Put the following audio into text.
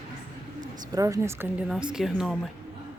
Справжні скандинавські гноми.